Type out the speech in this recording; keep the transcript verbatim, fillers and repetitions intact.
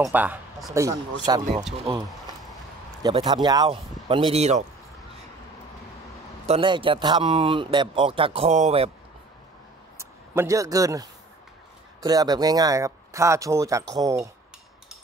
ป่าตีสั้นพออืม อย่าไปทำยาว มันไม่ดีหรอก ตอนแรกจะทำแบบออกจากคอแบบ มันเยอะเกิน ก็เลยเอาแบบง่ายๆครับ ถ้าโชว์จากคอ